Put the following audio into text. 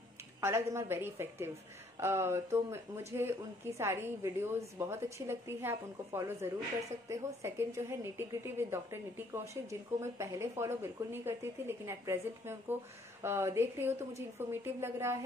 All of them are very effective. तो मुझे उनकी सारी वीडियोस बहुत अच्छी लगती है, आप उनको फॉलो ज़रूर कर सकते हो। सेकंड जो है nitty gritty with doctor Niti Kaushik, जिनको मैं पहले फॉलो बिल्कुल नहीं करती थी, लेकिन एट प्रेजेंट मैं उनको देख रही हूँ तो मुझे इन्फॉर्मेटिव लग रहा है।